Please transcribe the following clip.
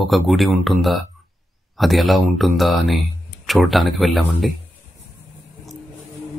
ఒక గుడి ఉంటుందా, అది ఎలా ఉంటుందా అని చూడటానికి వెళ్ళామండి.